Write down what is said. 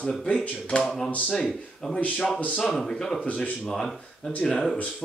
The beach at Barton-on-Sea, and we shot the sun and we got a position line, and you know, it was